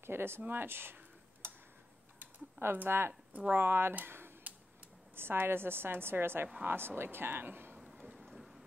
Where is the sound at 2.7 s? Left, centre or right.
Right.